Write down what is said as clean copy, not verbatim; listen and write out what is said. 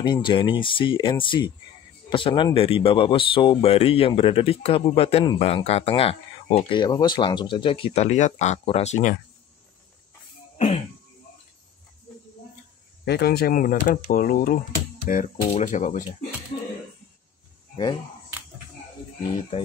Rinjani CNC. Pesanan dari Bapak Bos Sobari yang berada di Kabupaten Bangka Tengah. Oke ya Pak Bos, langsung saja kita lihat akurasinya. Oke, kali ini saya menggunakan peluru Hercules ya Pak Bos ya. Oke, kita